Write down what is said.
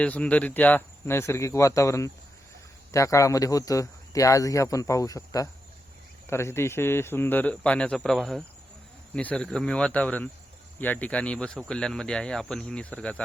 सुंदररित्या नैसर्गिक वातावरण त्या काळामध्ये होतं, ते आजही आपण पाहू शकता. तर अतिशय सुंदर पाण्याचा प्रवाह, निसर्गरम्य वातावरण या ठिकाणी बसव कल्याणमध्ये आहे. आपण ही निसर्गाचा.